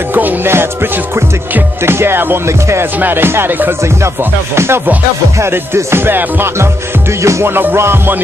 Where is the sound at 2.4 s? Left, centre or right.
Right.